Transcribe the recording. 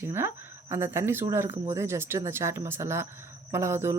அந்த தண்ணி சூடாக இருக்கும்போதே ஜஸ்ட்டு அந்த சாட் மசாலா, மிளகாத்தூள்.